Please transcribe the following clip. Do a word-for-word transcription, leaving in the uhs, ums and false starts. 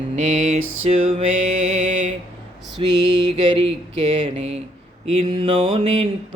എന്നേശുവേ സ്വീകരിക്കണേ ഇന്നു നിൻ.